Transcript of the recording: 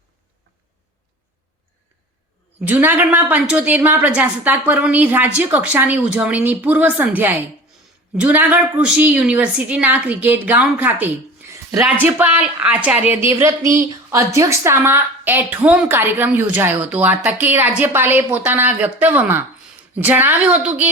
જૂનાગઢમાં 75માં પ્રજાસત્તાક પર્વની રાજ્ય કક્ષાની ઉજવણીની પૂર્વ સંધ્યાએ જૂનાગઢ કૃષિ યુનિવર્સિટીના ક્રિકેટ ગ્રાઉન્ડ ખાતે રાજ્યપાલ આચાર્ય દેવવ્રતની અધ્યક્ષતામાં એટ હોમ કાર્યક્રમ યોજાયો હતો. આ તકે રાજ્યપાલે પોતાના વક્તવ્યમાં જણાવ્યું હતું કે.